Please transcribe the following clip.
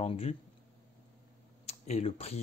Vendu. Et le prix